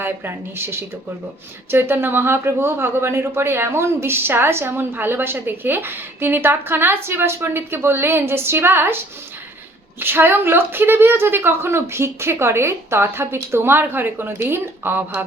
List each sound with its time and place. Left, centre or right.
0.0 s speech: right